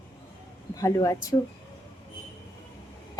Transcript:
ভালো আছো?